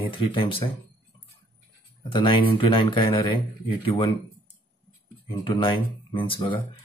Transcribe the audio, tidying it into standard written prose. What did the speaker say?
हे three times आहे. आता 9 इंटू 9 काय येणार आहे? 81 into 9 means बघा.